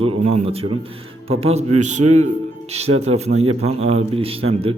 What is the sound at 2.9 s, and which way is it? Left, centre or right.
A man's voice, right.